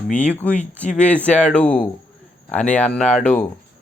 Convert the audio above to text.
మీకు ఇచ్చివేశాడు అని అన్నాడు.